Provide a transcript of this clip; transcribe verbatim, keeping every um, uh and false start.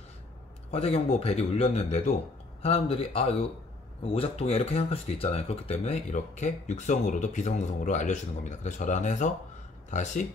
화재경보 벨이 울렸는데도 사람들이 아, 이거 오작동이야 이렇게 생각할 수도 있잖아요. 그렇기 때문에 이렇게 육성으로도 비성성으로 알려주는 겁니다. 그래서 전환해서 다시.